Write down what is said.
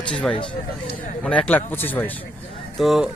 25-22, মানে 1,25,22। তো।